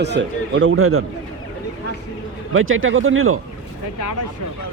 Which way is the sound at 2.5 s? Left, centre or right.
Right.